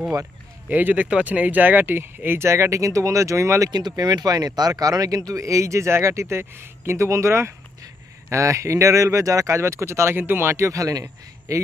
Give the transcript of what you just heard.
এই যে দেখতে পাচ্ছেন এই জায়গাটি কিন্তু বন্ধুরা জমি মালিক কিন্তু পেমেন্ট পায়নি, তার কারণে কিন্তু এই যে জায়গাটিতে কিন্তু বন্ধুরা ইন্ডিয়ান রেলওয়ে যারা কাজবাজ করছে তারা কিন্তু মাটিও ফেলেনি। এই।